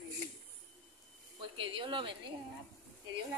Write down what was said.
Pues que Dios lo bendiga, que Dios la